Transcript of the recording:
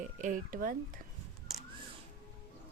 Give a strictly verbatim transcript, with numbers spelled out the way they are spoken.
Eight one.